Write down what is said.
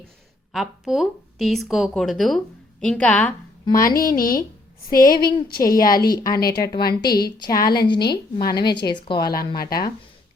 అప్పు తీసుకోకూడదు. ఇంకా మనీని సేవింగ్ చేయాలి అనేటటువంటి ఛాలెంజ్ని మనమే చేసుకోవాలన్నమాట.